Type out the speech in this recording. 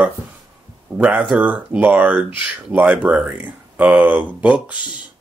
Rather large library of books.